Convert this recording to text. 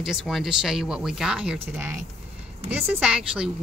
I just wanted to show you what we got here today. This is actually